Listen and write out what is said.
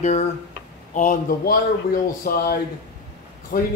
On the wire wheel side, cleaning.